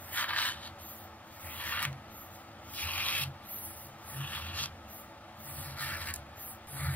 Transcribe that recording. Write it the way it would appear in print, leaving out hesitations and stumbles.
(no speech)